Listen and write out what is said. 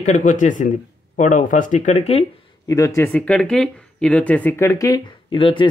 ఇక్కడికి వచ్చేసింది పొడవు. ఫస్ట్ ఇక్కడికి, ఇది వచ్చేసి ఇక్కడికి, ఇది వచ్చేసి ఇక్కడికి, ఇది వచ్చేసి.